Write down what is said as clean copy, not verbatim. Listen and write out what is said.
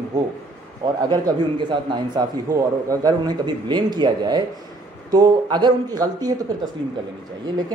हो और अगर कभी उनके साथ नाइंसाफ़ी हो और अगर उन्हें कभी ब्लेम किया जाए तो अगर उनकी गलती है तो फिर तस्लीम कर लेनी चाहिए, लेकिन।